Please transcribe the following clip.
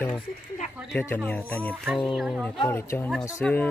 Thiab cov niam tais niam phauj, niam pog lawv cog no xwb.